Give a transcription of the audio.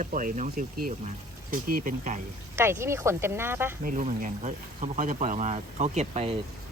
ปล่อยน้องซิลกี้ออกมา ซิลกี้เป็นไก่ ไก่ที่มีขนเต็มหน้าปะ ไม่รู้เหมือนกันเขาจะปล่อยออกมาเขาเก็บไป